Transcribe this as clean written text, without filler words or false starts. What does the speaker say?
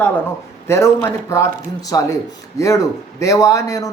తెరవమని ప్రార్థించాలి. 7, దేవా, నేను